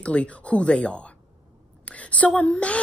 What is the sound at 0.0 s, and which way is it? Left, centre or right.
A woman's voice, left.